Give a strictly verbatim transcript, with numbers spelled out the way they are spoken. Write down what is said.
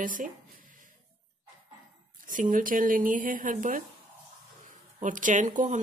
से सिंगल चैन लेनी है हर बार, और चैन को हम।